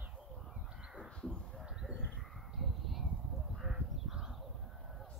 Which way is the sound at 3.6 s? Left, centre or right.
Centre.